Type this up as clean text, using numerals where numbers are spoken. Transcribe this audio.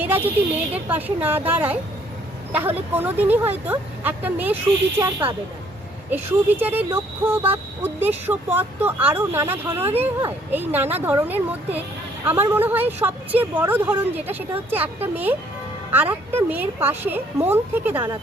মেয়েরা যদি মেয়েদের পাশে না দাঁড়ায় তাহলে কোনোদিনই হয়তো একটা মেয়ে সুবিচার পাবে না। এই সুবিচারের লক্ষ্য বা উদ্দেশ্য পথ তো আরও নানা ধরনের হয়। এই নানা ধরনের মধ্যে আমার মনে হয় সবচেয়ে বড় ধরন যেটা, সেটা হচ্ছে একটা মেয়ে আর একটা মেয়ের পাশে মন থেকে দাঁড়াতে।